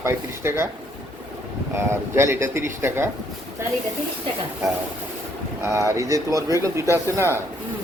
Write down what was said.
35 টাকা, আর জালিটা 30 টাকা। জালিটা 30 টাকা। হ্যাঁ, আর এই যে তোমার বেগুন দুইটা আছে না,